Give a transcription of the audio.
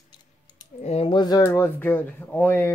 And Wizard was good. Only